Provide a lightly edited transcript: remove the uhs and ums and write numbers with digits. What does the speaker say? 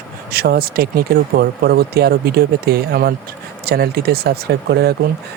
সহজ টেকনিকের উপর পরবর্তী আরও ভিডিও পেতে আমার চ্যানেলটিতে সাবস্ক্রাইব করে রাখুন।